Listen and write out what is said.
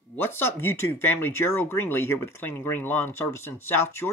What's up, YouTube family? Gerald Greenlee here with Clean and Green Lawn Service in South Georgia.